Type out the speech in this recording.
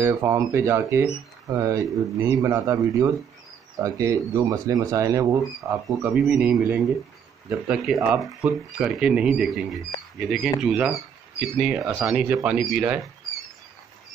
Farm पे जाके नहीं बनाता वीडियोस, ताकि जो मसले मसाइल हैं वो आपको कभी भी नहीं मिलेंगे जब तक कि आप खुद करके नहीं देखेंगे। ये देखें चूज़ा कितनी आसानी से पानी पी रहा है।